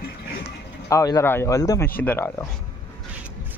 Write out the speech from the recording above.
आओ इधर आ जाओ, अल्तमश इधर आ जाओ।